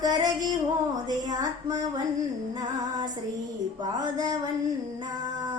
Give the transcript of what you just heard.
ಕರಗಿ ಹೋದೆ ಆತ್ಮವನ್ನ ಶ್ರೀಪಾದವನ್ನ.